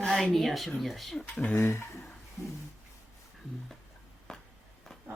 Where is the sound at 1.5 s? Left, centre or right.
Left.